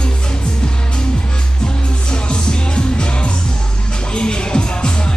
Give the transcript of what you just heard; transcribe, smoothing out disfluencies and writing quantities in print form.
Trust me, yo. What you mean one last time?